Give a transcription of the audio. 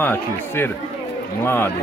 Domaći sir, mladi.